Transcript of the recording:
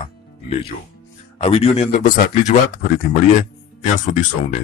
લેજો. આ વિડીયોની અંદર બસ આટલી જ વાત. ફરીથી મળીએ, ત્યાં સુધી સૌને.